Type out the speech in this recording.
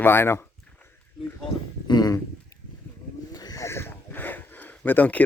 บายเนาะ ลุยเพาะ ไม่ต้องคิด